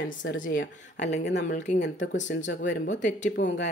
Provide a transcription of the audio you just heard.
Answer ചെയ്യുക. അല്ലെങ്കിൽ നമ്മൾക്ക് ഇങ്ങനത്തെ ക്വസ്റ്റ്യൻസ് ഒക്കെ വരുമ്പോൾ തെറ്റിപ്പോകും.